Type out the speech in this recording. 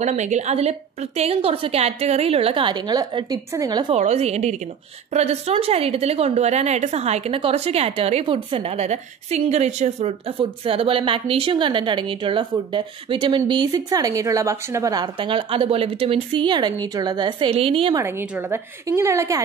പോകണമെങ്കിൽ അതിൽ പ്രത്യേകം കുറച്ച് കാറ്റഗറിയിലുള്ള കാര്യങ്ങൾ, ടിപ്സ് നിങ്ങൾ ഫോളോ ചെയ്യേണ്ടിയിരിക്കുന്നു. പ്രൊജസ്ട്രോൺ ശരീരത്തിൽ കൊണ്ടുവരാനായിട്ട് സഹായിക്കുന്ന കുറച്ച് കാറ്റഗറി ഫുഡ്സ് ഉണ്ട്. അതായത് zinc rich foods, അതുപോലെ മാഗ്നീഷ്യം കണ്ടന്റ് അടങ്ങിയിട്ടുള്ള food, vitamin B6 അടങ്ങിയിട്ടുള്ള ഭക്ഷണ പദാർത്ഥങ്ങൾ, അതുപോലെ വിറ്റമിൻ C അടങ്ങിയിട്ടുള്ളത്, സെലേനിയം അടങ്ങിയിട്ടുള്ളത്, ഇങ്ങനെയുള്ള.